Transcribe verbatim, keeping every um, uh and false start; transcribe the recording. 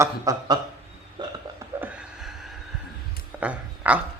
เอา